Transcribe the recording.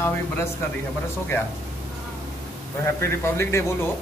अभी ब्रश कर रही है, ब्रश हो गया तो happy Republic day बोलो।